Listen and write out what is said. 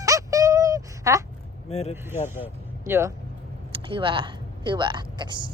Hä? Merit Joo. Hyvä, hyvä. Kaksi.